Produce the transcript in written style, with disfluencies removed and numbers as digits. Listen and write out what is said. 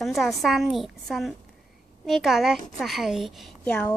咁就三連身。呢個呢，就係有。